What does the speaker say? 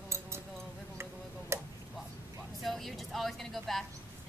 Wiggle, wiggle, wiggle, wiggle, wiggle, walk, walk, walk. So you're just always going to go back.